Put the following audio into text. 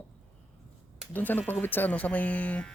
Doon sa nagpagupit sa ano, sa may.